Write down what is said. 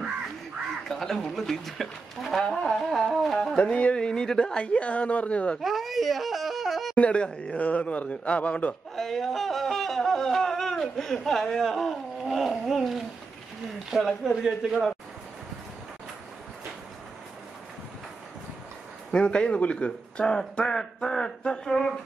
കാലം ഫുള്ള് തീറ്റ. നീ എണീറ്റിട്ട് അയ്യാന്ന് പറഞ്ഞു. അയ്യാന്ന് പറഞ്ഞു. ആ വാ കൊണ്ടുവാ. നീ കൈ ഒന്ന് കുലുക്ക്.